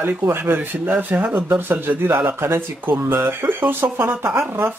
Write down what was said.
عليكم أحبابي في الله، في هذا الدرس الجديد على قناتكم حوحو سوف نتعرف.